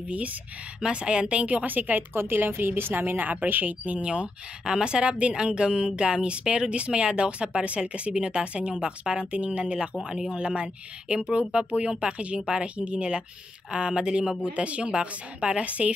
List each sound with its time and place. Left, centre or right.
0.1 s a woman's voice: right